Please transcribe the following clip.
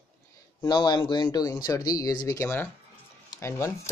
Now I am going to insert the USB camera and one.